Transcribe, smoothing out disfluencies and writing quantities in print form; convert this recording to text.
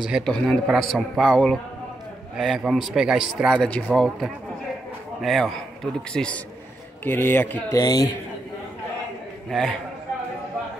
Retornando para São Paulo, vamos pegar a estrada de volta, né, ó, tudo que vocês querem aqui tem, né?